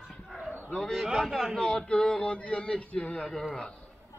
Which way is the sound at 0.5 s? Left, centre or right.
Centre.